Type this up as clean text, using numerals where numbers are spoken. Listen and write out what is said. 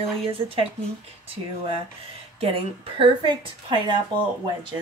Really is a technique to getting perfect pineapple wedges.